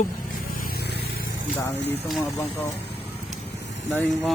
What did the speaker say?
Ang dami dito mga bangka, oh. Ang daming mga